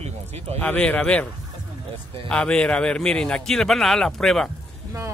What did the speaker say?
Limoncito ahí. A ver, a ver. A ver, a ver, miren, aquí les van a dar la prueba. No.